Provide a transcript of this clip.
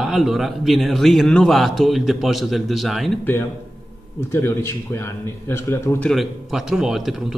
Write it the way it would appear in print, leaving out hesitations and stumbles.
Allora viene rinnovato il deposito del design per ulteriori 5 anni, scusate, per ulteriori 4 volte, per un